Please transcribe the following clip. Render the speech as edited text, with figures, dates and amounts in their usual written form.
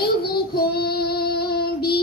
يعظكم به.